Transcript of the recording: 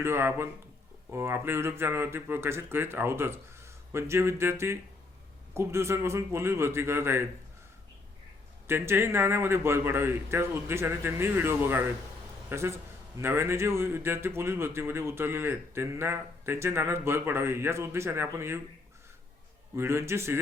Video आपण आपल्या YouTube चॅनलवरती प्रकाशित करीत आहोतच. पण जे विद्यार्थी खूप दिवसांपासून पोलीस भरती करत आहेत, त्यांच्याही ज्ञानामध्ये भर पडावी त्याच उद्देशाने त्यांनीही व्हिडिओ बघावेत. तसेच नव्याने जे विद्यार्थी पोलीस भरतीमध्ये उतरलेले आहेत, त्यांना त्यांच्या ज्ञानात भर पडावी याच उद्देशाने आपण ही व्हिडिओंची सिरीज.